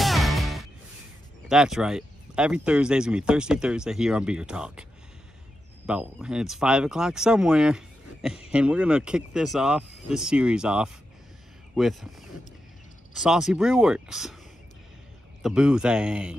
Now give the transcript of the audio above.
That's right. Every Thursday is gonna be Thirsty Thursday here on Beer Talk. It's 5 o'clock somewhere, and we're gonna kick this series off, with Saucy Brew Works, the Boo Thang.